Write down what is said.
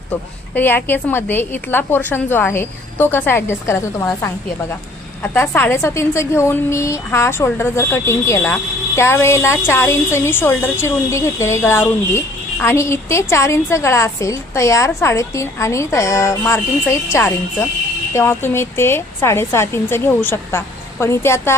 तर या केसमध्ये इथला पोर्शन जो आहे तो कसा ॲडजस्ट करायचा तुम्हाला सांगते बघा. आता 7.5 इंच घेऊन मी हा शोल्डर जर कटिंग केला, त्यावेळेला 4 इंच मी शोल्डरची रुंदी घेतलेली आहे, गळा रुंदी, आणि इथे 4 इंच गळा असेल तयार, 3.5 आणि मार्जिनसहित 4 इंच, तेव्हा तुम्ही ते 7.5 इंच घेऊ शकता. पण इथे आता.